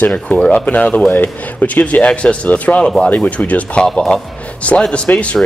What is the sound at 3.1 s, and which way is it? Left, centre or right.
Speech, left.